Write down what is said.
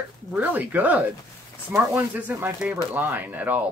Really good. Smart Ones isn't my favorite line at all.